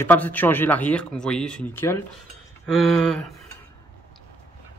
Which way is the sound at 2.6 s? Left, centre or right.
Centre.